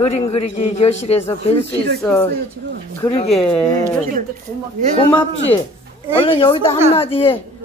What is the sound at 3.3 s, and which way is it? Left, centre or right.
Speech, centre.